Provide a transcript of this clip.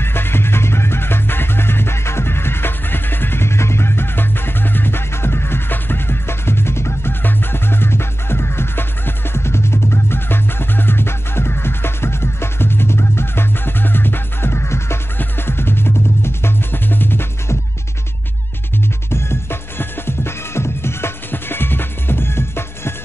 (no speech)